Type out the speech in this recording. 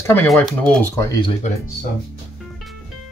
Coming away from the walls quite easily, but it's